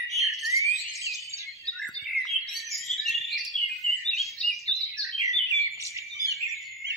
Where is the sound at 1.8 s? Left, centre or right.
Centre.